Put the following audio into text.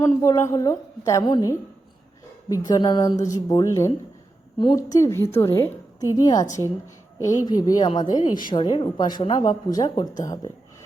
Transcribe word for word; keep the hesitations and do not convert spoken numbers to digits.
বলা হলো, তেমনই বিজ্ঞানানন্দজি বললেন, মূর্তির ভিতরে তিনি আছেন এই ভেবে আমাদের ঈশ্বরের উপাসনা বা পূজা করতে হবে।